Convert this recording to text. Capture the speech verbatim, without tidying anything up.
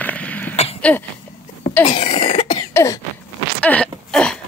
Uh, uh, uh, uh, uh.